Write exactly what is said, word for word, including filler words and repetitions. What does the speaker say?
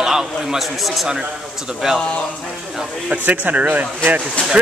Out pretty much from six hundred to the bell. Yeah. At six hundred, really? Yeah, because.